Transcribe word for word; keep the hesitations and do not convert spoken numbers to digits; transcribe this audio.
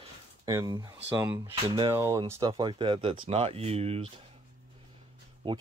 And some chenille and stuff like that that's not used. We'll